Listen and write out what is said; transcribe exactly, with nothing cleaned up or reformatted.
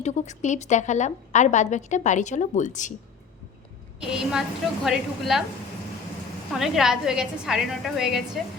এইটুকু ক্লিপস দেখালাম, আর বাদবাকিটা বাড়ি চলো বলছি। এইমাত্র ঘরে ঢুকলাম, অনেক রাত হয়ে গেছে, সাড়ে নটা হয়ে গেছে।